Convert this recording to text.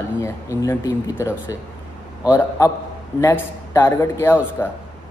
ली हैं England team की तरफ से। और अब नेक्स्ट टारगेट क्या है उसका?